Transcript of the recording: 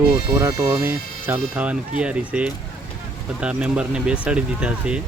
તો ટોરાટો હવે ચાલુ થવાની તૈયારી છે. બધા મેમ્બરને બેસાડી દીધા છે.